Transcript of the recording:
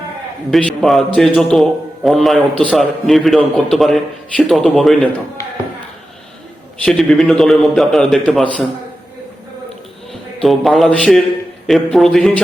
বেশি বা যে যত অন্যায় অত্যাচার নিপীড়ন করতে পারে সে তত বড়ই নেতা। সেটি বিভিন্ন দলের মধ্যে আপনারা দেখতে পাচ্ছেন। তো বাংলাদেশের এই প্রতিহিংসা।